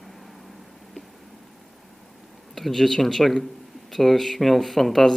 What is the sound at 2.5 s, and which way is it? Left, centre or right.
Speech, centre.